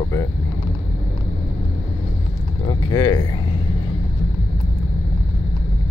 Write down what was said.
Bit. Okay.